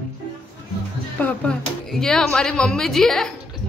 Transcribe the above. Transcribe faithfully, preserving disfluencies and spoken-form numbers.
पापा, ये हमारी मम्मी जी है।